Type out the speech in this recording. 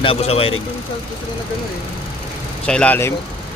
Nabo sa wiring. Sa ilalim.